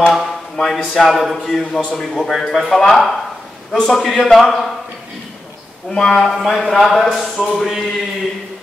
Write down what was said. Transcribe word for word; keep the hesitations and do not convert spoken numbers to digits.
Uma iniciada do que o nosso amigo Roberto vai falar. Eu só queria dar uma, uma entrada sobre.